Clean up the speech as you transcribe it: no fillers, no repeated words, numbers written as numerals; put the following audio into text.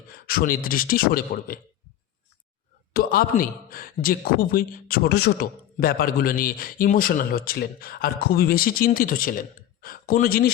শনির দৃষ্টি সরে পড়বে। তো আপনি যে খুবই ছোট ছোট ব্যাপারগুলো নিয়ে ইমোশনাল হচ্ছিলেন আর খুবই বেশি চিন্তিত ছিলেন, কোনো জিনিস।